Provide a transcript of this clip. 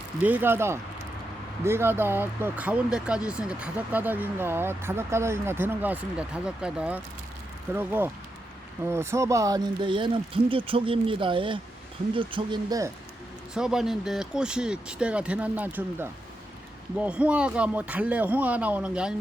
네 가닥, 네 가닥, 그 가운데까지 있으니까 다섯 가닥인가 되는 것 같습니다. 다섯 가닥. 그리고 서반인데 얘는 분주촉입니다. 예. 분주촉인데 서반인데 꽃이 기대가 되는 난초입니다. 뭐 홍화가 뭐 달래 홍화 나오는 게 아닙니다.